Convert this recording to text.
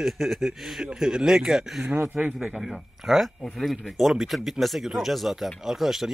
Leke. Biz bunu otele götürek amca. Ha? Otele götürek. Oğlum bitmese götüreceğiz zaten. Arkadaşlar.